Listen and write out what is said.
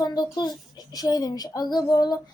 19 şey demiş. Aga Borlo.